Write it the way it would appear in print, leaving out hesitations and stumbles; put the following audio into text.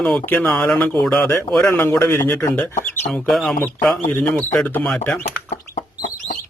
നോക്കിയ നാലെണ്ണം കൂടാതെ ഒരെണ്ണം കൂടെ വിരിഞ്ഞിട്ടുണ്ട്. നമുക്ക് ആ മുട്ട വിരിഞ്ഞ മുട്ട എടുത്ത് മാറ്റാം.